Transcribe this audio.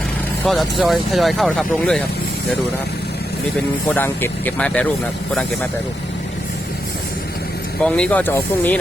ก็จะทยอยทยอยเข้านะครับลงเรื่อยครับเดี๋ยวดูนะครับนี่เป็นโกดังเก็บไม้แปรรูปนะครับโกดังเก็บไม้แปรรูป กองนี้ก็จะออกพรุ่งนี้